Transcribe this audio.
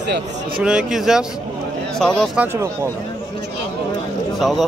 3 million 200 deyapsiz. Savdosi qancha bo'lib qoldi? Savdosi.